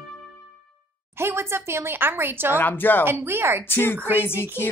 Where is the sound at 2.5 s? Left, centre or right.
Left.